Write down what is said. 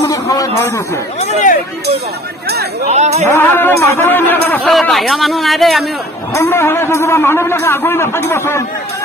সময় ধৰি দিছে। বাহিৰৰ মানুহ নাই দেই, আমি সুন্দৰভাৱে যুঁজিব, মানুহবিলাকে আগুৰি নাথাকিবচোন।